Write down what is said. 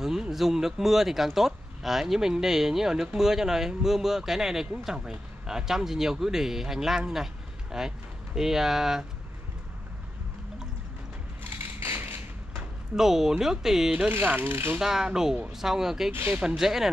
Dùng nước mưa thì càng tốt. Đấy, như mình để như ở nước mưa cho này, mưa cái này này cũng chẳng phải chăm gì nhiều, cứ để hành lang như này. Đấy, thì đổ nước thì đơn giản, chúng ta đổ xong cái phần rễ này.